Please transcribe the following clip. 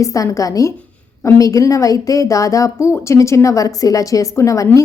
ఇస్తాను. కానీ మిగిలినవైతే దాదాపు చిన్న చిన్న వర్క్స్ ఇలా చేసుకున్నవన్నీ.